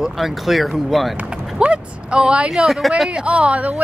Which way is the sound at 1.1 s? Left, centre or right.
Right.